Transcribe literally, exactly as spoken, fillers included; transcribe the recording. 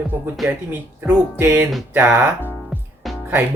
เป็นพวงกุญแจที่มีรูปเจนจ๋า ไข่